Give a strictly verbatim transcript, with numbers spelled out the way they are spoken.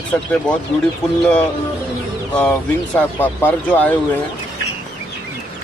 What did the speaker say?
सकते हैं बहुत ब्यूटीफुल विंग्स पर जो आए हुए हैं।